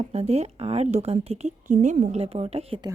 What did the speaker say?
আপনাদের আর দোকান থেকে কিনে মোগলাই পরোটা খেতে।